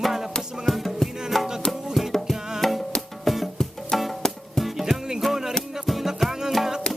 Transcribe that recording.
Lumalabas sa mga tuwina nakaguhit ka. Ilang linggo na rin akong nakanganga.